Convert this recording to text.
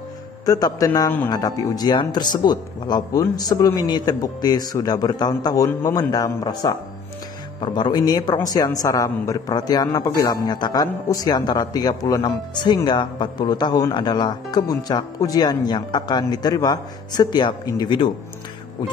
Tetap tenang menghadapi ujian tersebut walaupun sebelum ini terbukti sudah bertahun-tahun memendam rasa. Baru-baru ini perkongsian Sarah memberi perhatian apabila menyatakan usia antara 36 sehingga 40 tahun adalah kemuncak ujian yang akan diterima setiap individu.